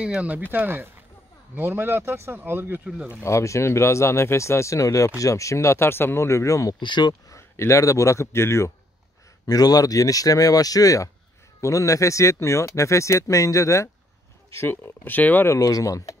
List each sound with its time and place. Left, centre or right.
0.0 s speech: centre
0.5 s speech: right
2.8 s speech: centre
3.2 s speech: left
6.8 s speech: left
7.2 s speech: left
9.5 s speech: left
14.5 s speech: left
15.6 s speech: left